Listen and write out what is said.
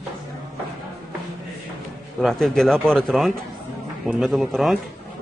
راح تلقى ال upper trunk وال middle trunk.